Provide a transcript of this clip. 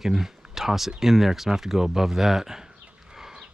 Can toss it in there because I have to go above that.